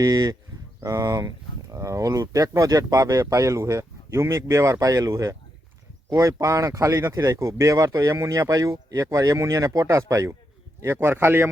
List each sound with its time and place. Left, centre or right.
0.0 s speech: right
0.8 s speech: right
10.9 s a man's voice: right